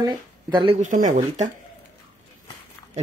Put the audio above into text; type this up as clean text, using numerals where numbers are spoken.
Darle gusto a mi abuelita.